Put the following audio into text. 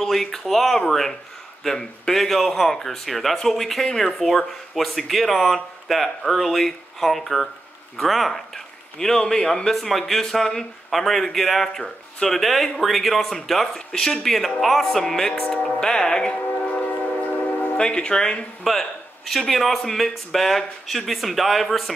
Clobbering them big old honkers here. That's what we came here for, was to get on that early honker grind. You know me, I'm missing my goose hunting. I'm ready to get after it. So today, we're gonna get on some ducks. It should be an awesome mixed bag. Thank you, train. But should be an awesome mixed bag. Should be some divers, some